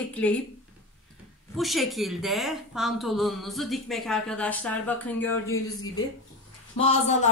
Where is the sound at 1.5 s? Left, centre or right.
Centre.